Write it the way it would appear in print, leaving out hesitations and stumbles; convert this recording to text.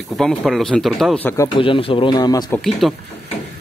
Ocupamos para los entortados. Acá pues ya nos sobró nada más poquito.